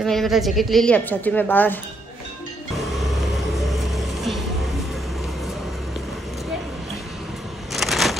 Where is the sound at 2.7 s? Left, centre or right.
Centre.